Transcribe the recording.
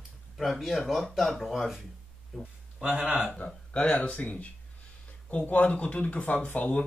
Pra mim é nota 9. Vai, Renato. Galera, é o seguinte. Concordo com tudo que o Fábio falou.